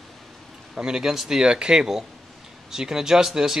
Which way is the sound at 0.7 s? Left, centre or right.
Centre.